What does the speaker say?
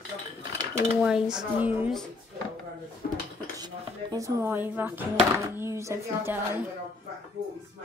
always use, which is my vacuum that I use every day.